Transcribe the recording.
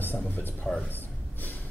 Sum of its parts.